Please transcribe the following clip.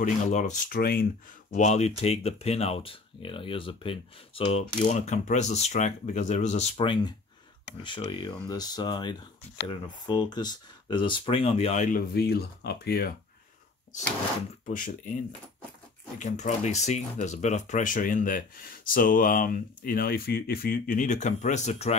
Putting a lot of strain while you take the pin out. You know, here's a pin. So you want to compress the track because there is a spring. Let me show you on this side. Get it in focus. There's a spring on the idler wheel up here. So I can push it in. You can probably see there's a bit of pressure in there. So you know, if you need to compress the track.